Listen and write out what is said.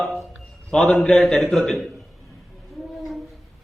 സ്വാതന്ത്ര്യ ചരിത്രത്തിൽ.